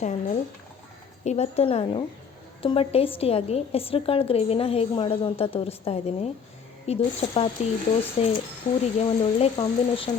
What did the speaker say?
Channel. ಇವತ್ತು ನಾನು ತುಂಬ ಟೇಸ್ಟಿಯಾಗಿ ಹೆಸ್ರುಕಾಳು ಗ್ರೇವಿನ ಹೇಗೆ ಮಾಡೋದು ಅಂತ ತೋರಿಸ್ತಾ ಇದ್ದೀನಿ. ಇದು ಚಪಾತಿ, ದೋಸೆ, ಪೂರಿಗೆ ಒಂದು ಒಳ್ಳೆ ಕಾಂಬಿನೇಷನ್.